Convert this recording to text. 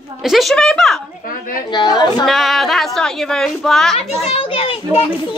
Is this your robot? No, that's not your robot.